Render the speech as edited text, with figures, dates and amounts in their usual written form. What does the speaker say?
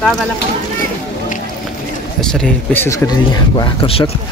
यसरी विशेष गरी यहाँको आकर्षक।